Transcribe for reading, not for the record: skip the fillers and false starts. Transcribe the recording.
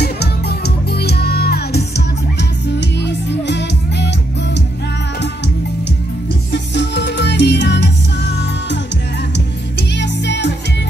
Irmão como cunhado, só te peço isso nesse teu contrato. Deixa sua mãe virar minha sogra e eu ser o.